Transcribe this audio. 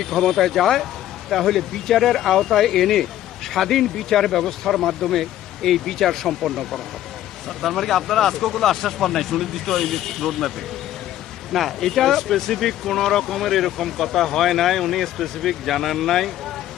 ক্ষমতায় যায় তাহলে বিচারের আওতায় এনে স্বাধীন বিচার ব্যবস্থার মাধ্যমে এই বিচার সম্পন্ন করা হবে। তার মানে কি আপনারা আজকেও কোনো আশ্বাস পান নাই সুনির্দিষ্ট রোড ম্যাপে? না, এটা স্পেসিফিক কোনো রকমের এরকম কথা হয় নাই, উনি স্পেসিফিক জানান নাই।